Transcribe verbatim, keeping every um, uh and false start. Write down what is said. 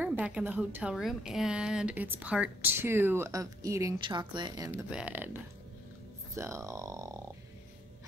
I'm back in the hotel room, and it's part two of eating chocolate in the bed. So.